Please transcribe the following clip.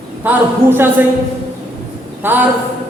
তার হুশ আছে, তার।